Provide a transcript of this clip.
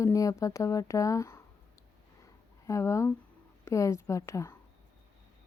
ধনিয়া পাতা বাটা এবং পেঁয়াজ বাটা।